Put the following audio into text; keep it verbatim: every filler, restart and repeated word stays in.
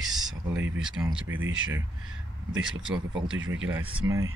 This, I believe, is going to be the issue. This looks like a voltage regulator to me.